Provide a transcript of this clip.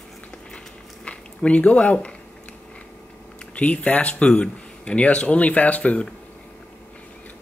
When you go out to eat fast food, and yes, only fast food,